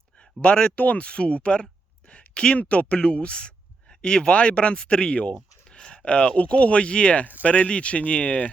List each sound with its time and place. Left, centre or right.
0.4 s speech: left
2.0 s a sound: left
2.6 s speech: left